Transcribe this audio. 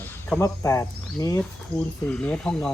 คำว่า 8 เมตรคูณ 4 เมตรห้องนอน